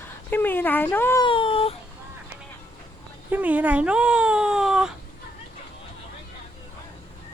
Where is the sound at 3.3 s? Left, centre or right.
Centre.